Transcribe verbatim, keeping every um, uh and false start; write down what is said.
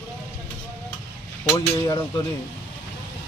Phone చేయడంతో.